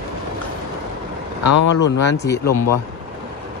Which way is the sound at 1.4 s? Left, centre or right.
Left.